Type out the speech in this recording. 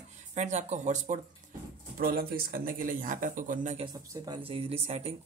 Friends, आपको hotspot problem fix करने के लिए यहाँ पे आपको करना क्या, सबसे पहले से इजीली सेटिंग।